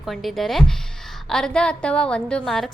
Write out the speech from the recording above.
ಕೊಂಡಿದ್ದಾರೆ. ಅರ್ಧ ಅಥವಾ 1 ಮಾರ್ಕ್ಸ್.